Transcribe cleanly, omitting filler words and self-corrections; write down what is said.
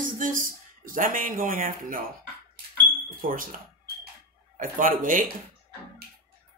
Is this? Is that man going after? No. Of course not. I thought it. Wait.